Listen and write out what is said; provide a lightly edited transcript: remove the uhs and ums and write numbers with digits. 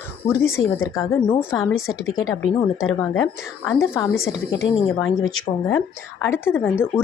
உறுதி செய்வதற்காக no family certificate அப்படின்னு ஒன்று தருவாங்க. அந்த ஃபேமிலி சர்டிஃபிகேட்டை நீங்கள் வாங்கி வச்சுக்கோங்க. அடுத்தது வந்து.